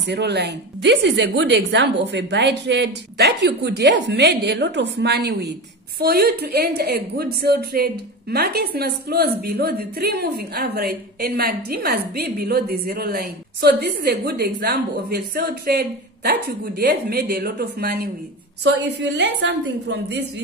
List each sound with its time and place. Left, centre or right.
0.0 s a woman's voice: right